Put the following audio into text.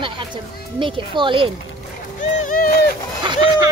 Might have to make it fall in.